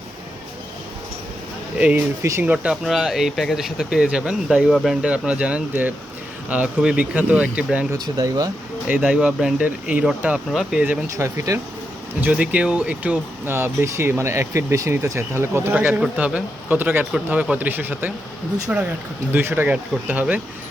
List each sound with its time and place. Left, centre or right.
1.8 s a man's voice: centre
2.8 s speech: centre
7.9 s speech: right
9.0 s speech: centre
11.2 s speech: right
12.2 s speech: centre
13.4 s speech: right
15.7 s a man's voice: centre